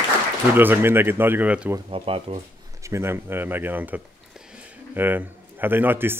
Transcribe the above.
Üdvözlök mindenkit, nagykövet úr, apát úr, és minden megjelentett. Hát egy nagy tisztelet.